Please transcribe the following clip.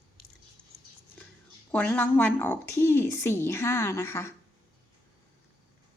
ผลรางวัลออกที่45นะคะ